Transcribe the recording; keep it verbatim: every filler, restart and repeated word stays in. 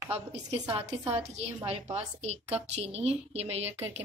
अब इसके साथ ही साथ ये हमारे पास एक कप चीनी है, ये मेजर करके।